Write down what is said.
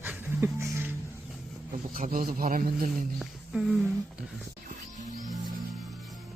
뭐 가벼워서 바람 흔들리네.